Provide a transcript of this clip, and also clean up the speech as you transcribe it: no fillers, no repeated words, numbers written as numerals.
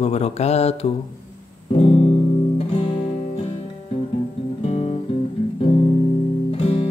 Wabarakatuh.